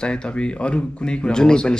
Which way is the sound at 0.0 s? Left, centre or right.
Left.